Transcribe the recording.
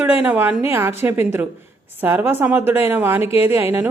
వాణ్ణి ఆక్షేపింతురు. సర్వసమర్థుడైన వానికేది అయినను.